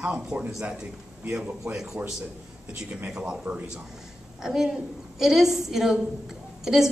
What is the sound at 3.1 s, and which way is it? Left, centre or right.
A woman's voice, centre.